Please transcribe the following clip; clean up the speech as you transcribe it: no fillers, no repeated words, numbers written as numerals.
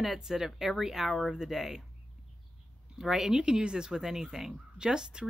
Minutes out of every hour of the day, right? And you can use this with anything. Just 3